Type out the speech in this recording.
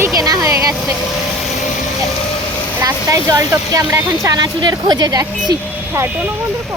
কেনা হয়ে গেছে। রাস্তায় জল টপকে আমরা এখন চানাচুরের খোঁজে যাচ্ছি। আমাদের।